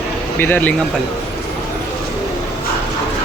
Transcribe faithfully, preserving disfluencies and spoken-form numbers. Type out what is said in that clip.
Bidar Lingampalli.